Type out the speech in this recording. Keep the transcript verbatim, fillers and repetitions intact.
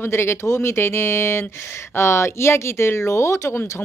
여러분들에게 도움이 되는 어, 이야기들로 조금 정.